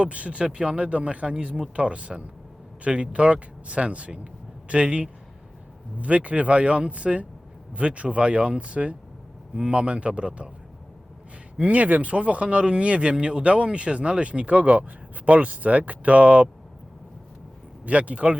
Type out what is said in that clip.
Przyczepione do mechanizmu Torsen, czyli torque sensing, czyli wykrywający, wyczuwający moment obrotowy. Nie wiem, słowo honoru nie wiem, nie udało mi się znaleźć nikogo w Polsce, kto w jakikolwiek